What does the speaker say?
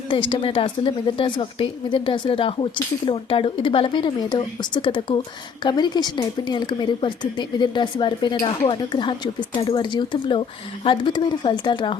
ఇష్టమైన రాశుల్లో మిథున రాశి ఒకటి. మిథున రాశిలో రాహు ఉచ్చస్థితిలో ఉంటాడు. ఇది బలమైన మేధో ఉత్సుకతకు, కమ్యూనికేషన్ నైపుణ్యాలకు మెరుగుపరుస్తుంది. మిథున రాశి వారిపైన రాహు అనుగ్రహాన్ని చూపిస్తాడు. వారి జీవితంలో అద్భుతమైన ఫలితాలు రాహు.